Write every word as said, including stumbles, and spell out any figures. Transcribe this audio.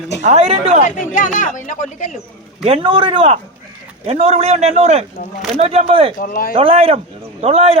ആയിരം രൂപ. എണ്ണൂറ് രൂപ. എണ്ണൂറ് വിളിയുണ്ട്. എണ്ണൂറ്, എണ്ണൂറ്റമ്പത്, തൊള്ളായിരം, തൊള്ളായിരം.